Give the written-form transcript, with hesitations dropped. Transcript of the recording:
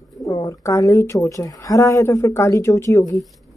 और काली चोंच है, हरा है तो फिर काली चोंच ही होगी।